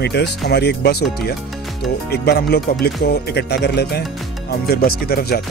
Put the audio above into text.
Metres हमारी एक बस होती है, तो एक बार हम लोग पब्लिक को इकट्ठा कर लेते हैं, हम फिर बस की तरफ जाते हैं।